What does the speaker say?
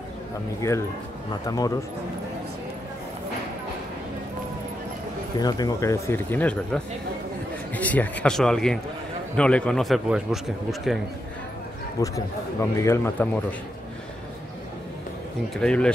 A Miguel Matamoros, que no tengo que decir quién es, ¿verdad? Y si acaso alguien no le conoce, pues busquen, busquen, busquen. Don Miguel Matamoros. Increíble.